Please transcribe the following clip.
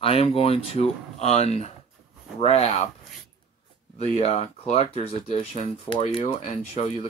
I am going to unwrap the collector's edition for you and show you the